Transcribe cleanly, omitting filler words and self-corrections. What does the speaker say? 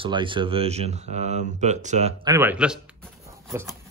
Later version. But anyway, let's.